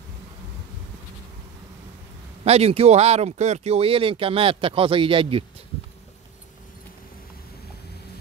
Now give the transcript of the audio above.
Megyünk jó három kört, jó élénken, mehettek haza így együtt.